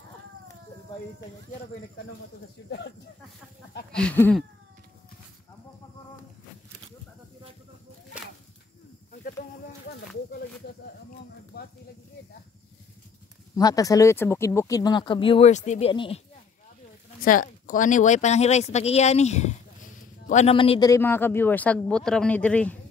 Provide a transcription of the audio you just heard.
Salbay sa niya, kaya ba nagtanong mo to sa syudad. Tambok pa koron. Yuta sa sira ko sa bukid. Ang katong among kan, nabuka lagi sa among agbati lagi gid ah. Muhatag sa luyot sa bukid-bukid, mga ka-viewers, di biya ni. Sa kuan ni way pananghiray sa tag-iya ni. Kuan naman ni diri, mga ka-viewers, sagbot ra ni diri.